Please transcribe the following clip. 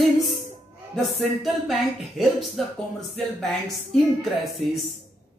Since the central bank helps the commercial banks in crisis,